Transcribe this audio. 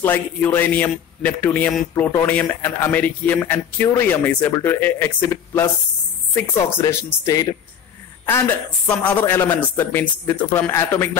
like uranium, neptunium, plutonium and americium and curium is able to exhibit plus 6 oxidation state, and some other elements, that means from atomic